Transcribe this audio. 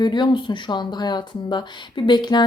Görüyor musun şu anda hayatında? Bir beklenti.